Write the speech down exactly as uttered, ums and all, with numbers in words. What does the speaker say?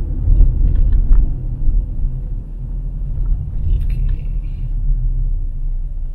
Oke.